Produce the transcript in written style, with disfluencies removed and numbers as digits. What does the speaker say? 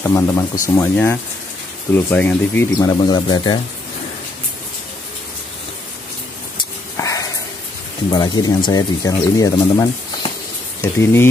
Teman-temanku semuanya, dulur Bayangan TV dimanapun kalian berada. Jumpa lagi dengan saya di channel ini ya teman-teman. Jadi ini